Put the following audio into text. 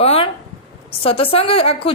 પણ સત્સંગ આખું.